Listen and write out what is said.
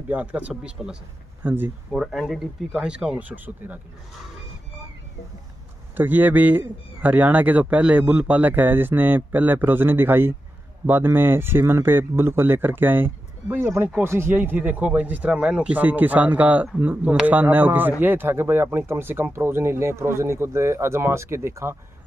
ब्यांत का 26 प्लस है। हाँ जी। और NDDP का है इसका 5913 किलो। तो ये भी हरियाणा के जो पहले बुल पालक है जिसने पहले प्रोजनी दिखाई, बाद में सीमन पे बुल को लेकर के आए। भाई अपनी कोशिश यही थी, देखो भाई जिस तरह मैं नुकसान किसी किसान का तो नुकसान न हो, किसी ये था कि भाई अपनी कम से कम प्रोजनी लें, प्रोजनी को अजमास के देखा।